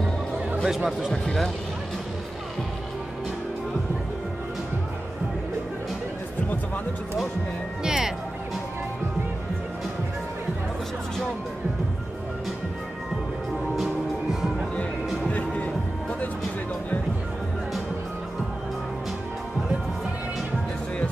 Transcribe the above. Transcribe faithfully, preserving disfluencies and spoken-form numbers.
Weź Martuś na chwilę. Jest przymocowany czy coś? Nie. Nie. No to się przysiądę. Nie. Podejdź bliżej do mnie. Jeszcze, jeszcze.